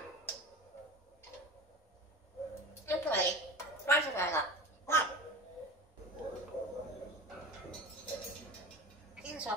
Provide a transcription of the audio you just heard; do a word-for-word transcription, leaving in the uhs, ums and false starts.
Employee.